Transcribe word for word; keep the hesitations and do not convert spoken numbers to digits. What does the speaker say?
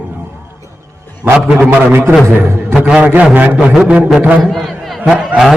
માફ કરજો, મારા મિત્ર છે. ઠકરાણા ક્યાં છે? આમ તો છે બેન બેઠા છે. હા.